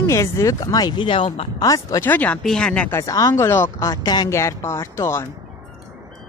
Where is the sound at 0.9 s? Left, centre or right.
Left.